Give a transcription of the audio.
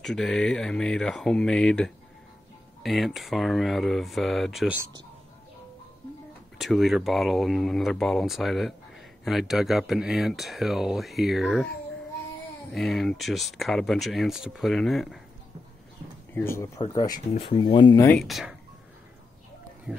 Yesterday I made a homemade ant farm out of just a 2-liter bottle and another bottle inside it. And I dug up an ant hill here and just caught a bunch of ants to put in it. Here's the progression from one night. Here's